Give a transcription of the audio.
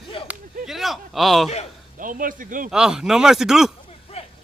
Get it on. Oh. No mercy glue. Oh, no mercy glue.